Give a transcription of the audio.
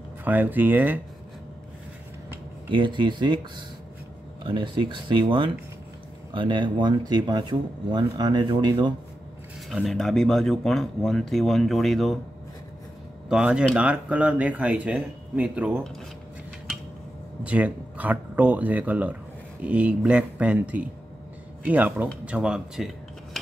5થી એ, એથી 6 અને 6થી 1 અને 1થી પાછું 1 આને જોડી દો અને ડાબી બાજુ પણ 1થી 1 જોડી દો. તો આ જે ડાર્ક કલર દેખાય છે મિત્રો, જે ઘાટો જે કલર એ બ્લેક પેનથી, એ આપણો જવાબ છે.